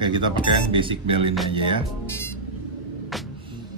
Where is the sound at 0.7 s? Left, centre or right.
Centre.